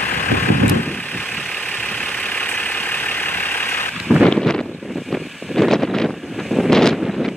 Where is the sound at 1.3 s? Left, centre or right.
Left.